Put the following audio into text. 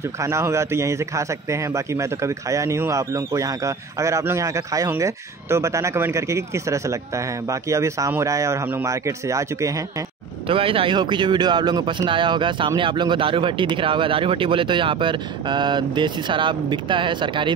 जब खाना होगा तो यहीं से खा सकते हैं। बाकी मैं तो कभी खाया नहीं हूँ। आप लोगों को यहाँ का, अगर आप लोग यहाँ का खाए होंगे तो बताना कमेंट करके कि किस तरह से लगता है। बाकी अभी शाम हो रहा है और हम लोग मार्केट से आ चुके हैं। तो guys I hope कि जो वीडियो आप लोगों को पसंद आया होगा। सामने आप लोगों को दारू भट्टी दिख रहा होगा। दारू भट्टी बोले तो यहाँ पर देसी शराब बिकता है सरकारी।